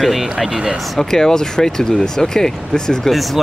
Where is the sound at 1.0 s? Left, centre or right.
Centre.